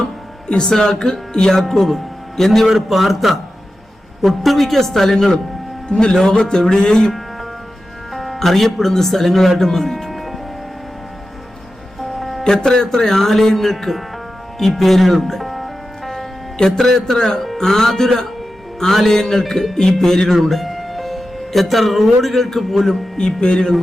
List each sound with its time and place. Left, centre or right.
0.6 s music: left
1.7 s speech: centre
2.7 s a man's voice: centre
5.9 s music: left
8.1 s speech: centre
10.1 s music: centre
11.9 s music: centre
12.6 s speech: centre
14.6 s music: centre
16.7 s speech: centre
23.1 s music: left